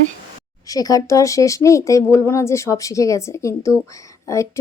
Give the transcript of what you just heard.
শেখার তো আর শেষ নেই, তাই বলবো না যে সব শিখে গেছে, কিন্তু একটু।